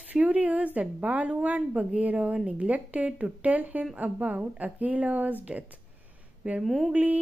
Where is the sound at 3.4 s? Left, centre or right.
Right.